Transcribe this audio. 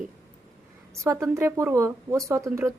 स्वातंत्र्यपूर्व व स्वातंत्र्योत्तर.